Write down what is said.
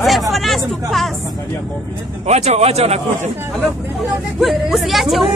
For us to pass. Wacha wanakuja. Usiache.